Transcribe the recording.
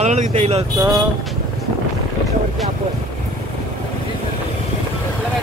किती येईल असतं. त्याच्यावरती आपण.